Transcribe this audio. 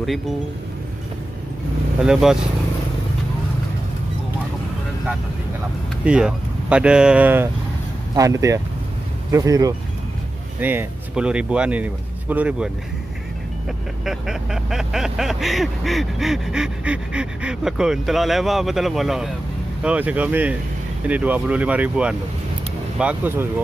Ribu. Halo, Bos. Iya, pada anu tuh ya. Hero. Ini 10 ribuan ini, Bos. 10 ribuan ya. Lakon, 35 apa 30? Oh, segami ini 25 ribuan tuh. Bagus, Bos.